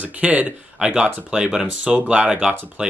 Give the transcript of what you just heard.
As a kid, I got to play, but I'm so glad I got to play.